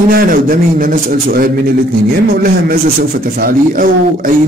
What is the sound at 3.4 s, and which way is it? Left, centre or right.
Speech, right.